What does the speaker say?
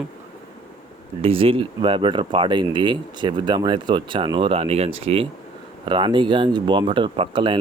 Diesel vibrator పాడైంది, చేపిద్దామని అయితే వచ్చాను రాణిగంజ్కి. రాణిగంజ్ బాంబే హోటల్ పక్క లైన్.